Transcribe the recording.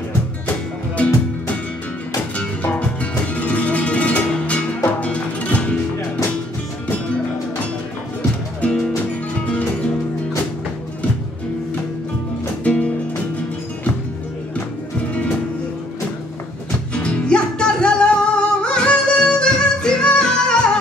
Y hasta el reloj de la iglesia.